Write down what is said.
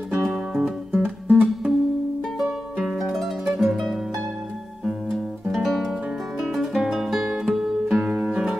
(no speech)